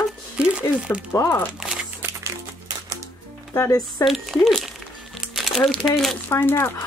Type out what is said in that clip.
How cute is the box? That is so cute. Okay, let's find out.